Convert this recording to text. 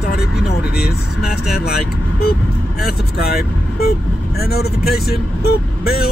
Started, you know what it is. Smash that like, boop, and subscribe, boop, and notification, boop, bell.